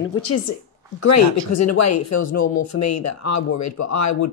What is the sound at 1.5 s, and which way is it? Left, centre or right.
Speech, left.